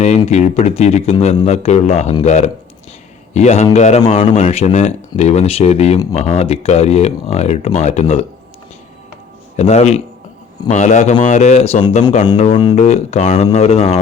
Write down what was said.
കീഴ്പ്പെടുത്തിയിരിക്കുന്നു എന്നൊക്കെയുള്ള അഹങ്കാരം. ഈ അഹങ്കാരമാണ് മനുഷ്യനെ ദൈവനിഷേധിയും മഹാധിക്കാരിയുമായിട്ട് മാറ്റുന്നത്. എന്നാൽ മാലാഖമാരെ സ്വന്തം കണ്ണുകൊണ്ട് കാണുന്ന ഒരു